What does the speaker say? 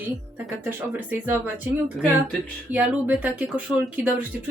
Taka też oversize'owa, cieniutka. Vintage. Ja lubię takie koszulki, dobrze się czuję.